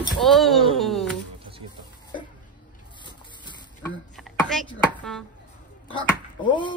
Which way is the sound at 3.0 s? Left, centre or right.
Centre.